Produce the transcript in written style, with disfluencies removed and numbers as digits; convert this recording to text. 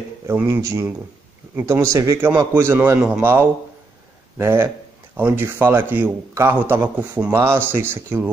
É um mendigo. Então você vê que é uma coisa não é normal, né? Onde fala que o carro estava com fumaça, isso, aquilo,